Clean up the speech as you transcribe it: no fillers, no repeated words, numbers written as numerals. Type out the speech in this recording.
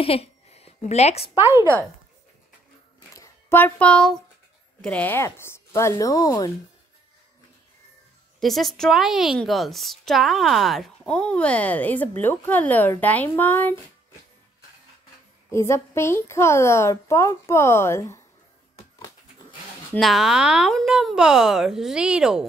Black spider. Purple grapes. Balloon. This is triangle. Star. Oval is a blue color. Diamond is a pink color. Purple. Now number 0.